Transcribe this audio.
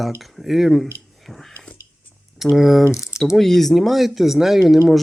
Так, і тому її знімаєте, з нею не можна.